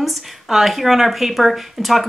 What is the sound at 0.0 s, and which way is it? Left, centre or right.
Speech, centre.